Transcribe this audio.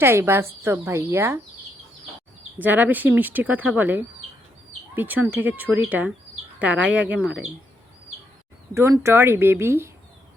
এটাই বাস্তব ভাইয়া। যারা বেশি মিষ্টি কথা বলে, পিছন থেকে ছুরিটা তারাই আগে মারে। Don't worry baby.